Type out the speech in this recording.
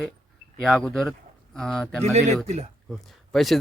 या अगोदर त्यांना दिले होते. पैसे.